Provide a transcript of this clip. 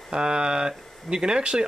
You can actually